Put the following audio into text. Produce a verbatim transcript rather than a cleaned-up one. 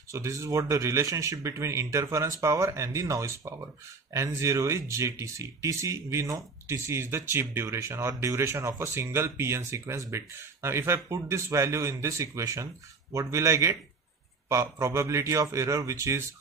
So this is what the relationship between interference power and the noise power. N zero is J T C. T C, we know T C is the chip duration or duration of a single P N sequence bit. Now if I put this value in this equation, what will I get? Probability of error, which is